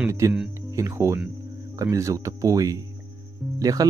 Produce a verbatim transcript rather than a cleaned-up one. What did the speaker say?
Nitin hin khon kamil zo tapoi lekha.